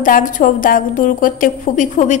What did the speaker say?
দাগ ছোপ দাগ দূর করতে খুবই খুবই।